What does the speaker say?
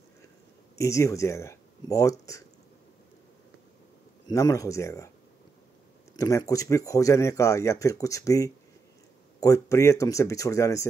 Easy हो जाएगा, बहुत नम्र हो जाएगा। तुम्हें कुछ भी खो जाने का या फिर कुछ भी कोई प्रिय तुमसे बिछुड़ जाने से।